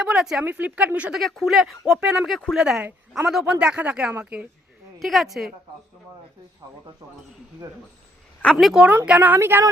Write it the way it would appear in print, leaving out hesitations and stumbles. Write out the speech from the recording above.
বলেছে? আমি ফ্লিপকার্ট মিশো থেকে খুলে ওপেন আমাকে খুলে দেয়, আমাদের ওপেন দেখা থাকে আমাকে, ঠিক আছে? আপনি করুন, কেন আমি কেন?